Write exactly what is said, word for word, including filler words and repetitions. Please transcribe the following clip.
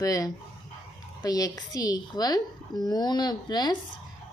இப்போ X equal மூணு plus.